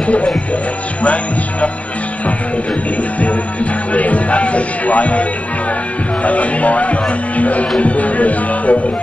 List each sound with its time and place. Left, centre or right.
0.0 s music: left
1.0 s speech: left
3.9 s music: left
6.2 s music: left